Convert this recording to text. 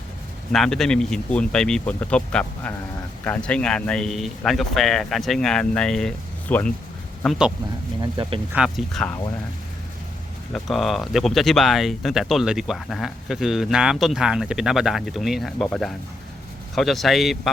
น้ำจะได้ไม่มีหินปูนไปมีผลกระทบกับ การใช้งานในร้านกาแฟ การใช้งานในสวนน้ำตกนะฮะไม่งั้นจะเป็นคราบสีขาวนะฮะ แล้วก็เดี๋ยวผมจะอธิบายตั้งแต่ต้นเลยดีกว่านะฮะก็คือน้ำต้นทางเนี่ยจะเป็นน้ำบาดาลอยู่ตรงนี้นะฮะบ่อบาดาล เขาจะใช้ปั๊ม